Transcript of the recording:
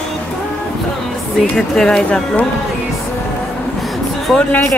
देख सकते हैं गाइस आप लोग। फोर्टनाइट।